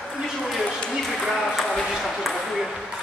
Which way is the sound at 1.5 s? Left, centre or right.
Centre.